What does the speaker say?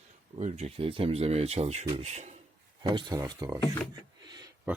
Bu örümcekleri temizlemeye çalışıyoruz. Her tarafta var çünkü. Bak.